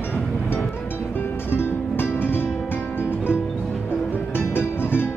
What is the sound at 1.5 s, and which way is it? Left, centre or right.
Music, left.